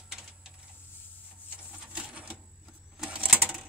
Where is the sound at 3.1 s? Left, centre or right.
Right.